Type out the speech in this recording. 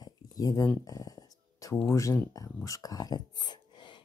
Jedan tužan muškarac.